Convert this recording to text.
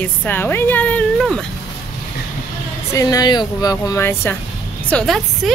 Essaawa enjala ennuma, sinali okuva ku makya. So that's it.